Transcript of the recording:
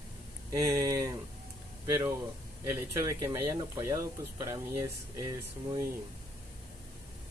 Pero el hecho de que me hayan apoyado, pues para mí es muy.